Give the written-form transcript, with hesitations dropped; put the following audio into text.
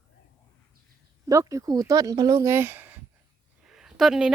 ดกอยู่ขู่ต้นปะลุงเอ้ย ต้นนี้.